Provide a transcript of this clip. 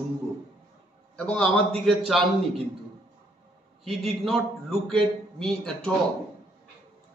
শুনবো এবং আমার দিকে চাননি কিন্তু। He did not look at me at all.